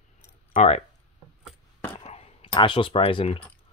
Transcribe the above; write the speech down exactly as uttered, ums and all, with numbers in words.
All right. Astral Spryzen.